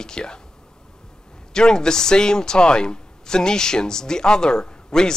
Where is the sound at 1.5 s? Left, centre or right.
Centre.